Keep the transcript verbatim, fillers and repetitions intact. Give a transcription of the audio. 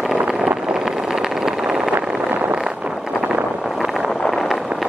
(no speech)